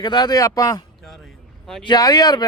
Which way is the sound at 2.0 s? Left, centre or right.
Left.